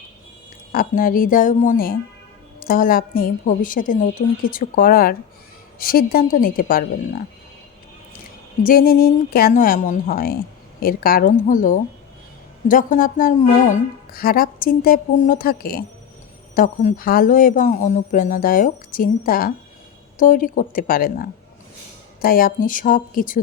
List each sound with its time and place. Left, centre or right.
0.7 s a woman's voice: left
8.6 s a woman's voice: left